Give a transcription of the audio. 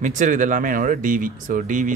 மிச்சம் இருக்கிறது எல்லாமே என்னோட TV. So TV.